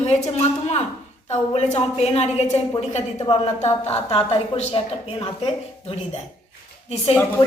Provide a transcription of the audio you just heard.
হয়েছে মা তোমার? তা ও বলেছে আমার পেন হারিয়ে গেছে, আমি পরীক্ষা দিতে পারবো না। তা তাড়াতাড়ি করে সে একটা পেন হাতে ধরিয়ে দেয়, দিয়ে সেই।